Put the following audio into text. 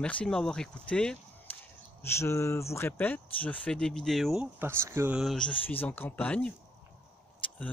Merci de m'avoir écouté. Je vous répète, je fais des vidéos parce que je suis en campagne.